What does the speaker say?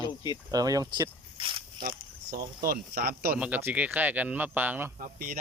ยงชิด เออมะยงชิด ครับสองต้นสามต้น มันก็สิคล้ายๆกันมะปรางเนาะ ครับปี